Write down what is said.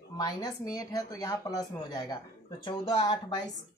Minus में 8 है तो यहाँ प्लस में हो जाएगा, तो 14 8 22।